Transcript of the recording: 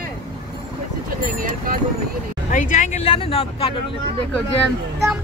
कैसे चल जाएंगे यार, कार्ड नहीं। आई जाएंगे लाने ना कार्ड। देखो जेंट्स।